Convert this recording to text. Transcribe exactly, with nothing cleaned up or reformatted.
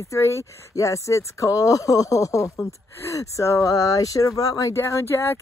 Three. Yes, it's cold. So uh, I should have brought my down jacket.